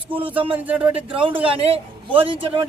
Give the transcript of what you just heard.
స్కూల్కు సంబంధించినటువంటి గ్రౌండ్ కానీ బోధించేటువంటి.